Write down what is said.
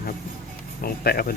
ครับ ลองแตะเข้าไป